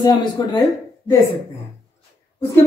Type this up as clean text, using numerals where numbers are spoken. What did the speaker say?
से हम इसको ड्राइव दे सकते हैं। उसके।